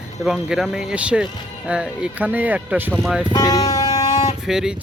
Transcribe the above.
এবং গ্রামে এসে এখানে একটা সময় ফেরি।